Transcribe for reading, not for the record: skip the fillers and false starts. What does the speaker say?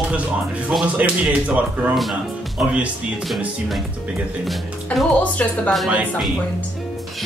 Focus on. If you focus every day, it's about Corona. Obviously, it's going to seem like it's a bigger thing than it. And we're all stressed about it at some point.